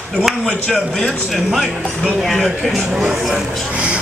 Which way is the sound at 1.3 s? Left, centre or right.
Centre.